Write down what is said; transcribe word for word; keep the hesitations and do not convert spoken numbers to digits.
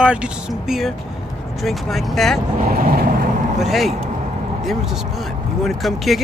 Get you some beer, drink like that. But hey, Denver's a spot. You wanna come kick it?